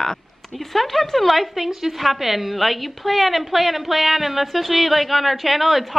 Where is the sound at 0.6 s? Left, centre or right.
Centre.